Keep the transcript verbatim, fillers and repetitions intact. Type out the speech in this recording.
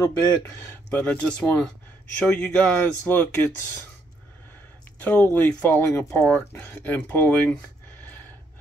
Bit, but I just want to show you guys. Look, it's totally falling apart and pulling.